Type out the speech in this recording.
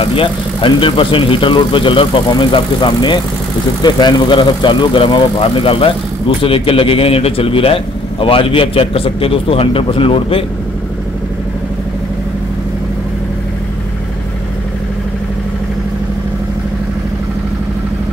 दिया। 100% heater load पे चल रहा है, परफॉर्मेंस आपके सामने है, देख सकते हैं। फैन वगैरह सब चालू है, गर्म हवा बाहर निकाल रहा है, दूसरे देख के लगेगा नहीं, जनरेटर चल भी रहा है। आवाज़ भी आप चेक कर सकते हैं दोस्तों, 100% लोड पे।